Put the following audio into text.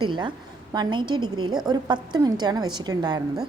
ഇല്ല, 180 ഡിഗ്രിയിൽ ഒരു 10 മിനിറ്റാണ് വെച്ചിട്ടുണ്ടായിരുന്നത്.